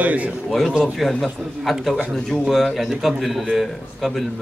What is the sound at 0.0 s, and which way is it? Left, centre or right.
Speech, right.